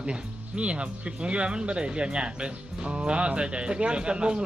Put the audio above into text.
เนี่ย มีครับคือผมคิดว่ามันบ่ได้เลี้ยงยากเลย อ๋อ เพราะใส่ใจ เฮ็ดงานจักโมง